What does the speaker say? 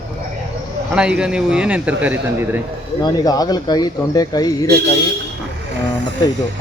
ಅಣ್ಣ, ಈಗ ನೀವು ಏನೇನು ತರಕಾರಿ ತಂದಿದ್ರಿ? ನಾನೀಗ ಹಾಗಲಕಾಯಿ, ತೊಂಡೆಕಾಯಿ, ಹೀರೆಕಾಯಿ ಮತ್ತು ಇದು.